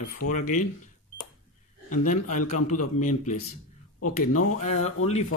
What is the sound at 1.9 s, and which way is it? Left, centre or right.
Speech, left.